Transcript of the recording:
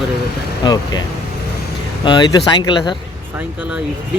ಇರುತ್ತೆ. ಓಕೆ, ಇದು ಸಾಯಂಕಾಲ ಸರ್? ಸಾಯಂಕಾಲ ಇಡ್ಲಿ.